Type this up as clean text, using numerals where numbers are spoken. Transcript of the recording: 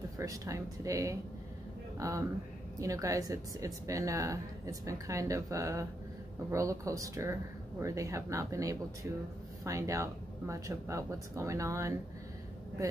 The first time today. You know, guys, it's been kind of a roller coaster where they have not been able to find out much about what's going on. But